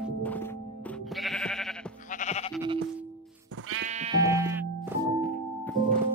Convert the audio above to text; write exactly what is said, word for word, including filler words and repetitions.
(no speech)